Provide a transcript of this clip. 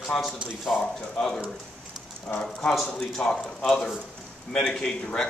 Constantly talk to other Medicaid directors.